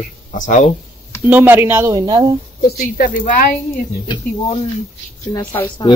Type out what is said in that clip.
Asado. No marinado en nada. Costillita ribeye, tibón, una salsa.